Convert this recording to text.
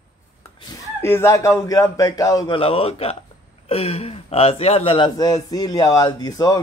Y saca un gran pecado con la boca. Así anda la Cecilia Baldizón.